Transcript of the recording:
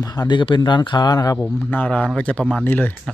อันนี้ก็เป็นร้านค้านะครับผมหน้าร้านก็จะประมาณนี้เลยนะ